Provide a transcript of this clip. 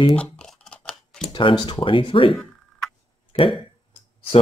times 23. Okay? So